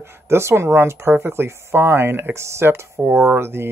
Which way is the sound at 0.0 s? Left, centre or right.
Right.